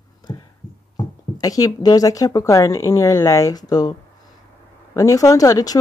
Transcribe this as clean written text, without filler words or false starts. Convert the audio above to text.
There's a Capricorn in your life though. When you found out the truth.